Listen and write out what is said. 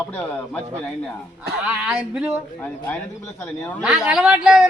అప్పుడే మర్చిపోయినా ఆయన. ఆయన పిలువు. ఆయన ఎందుకు పిలుస్తాను నేను? నాకు అలవాట్లేదు.